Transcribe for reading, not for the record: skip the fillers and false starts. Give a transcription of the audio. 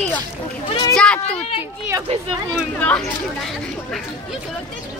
Ciao a tutti! Anch'io a questo punto. Io te l'ho detto.